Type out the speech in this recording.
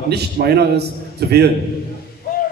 Nicht meiner ist, zu wählen.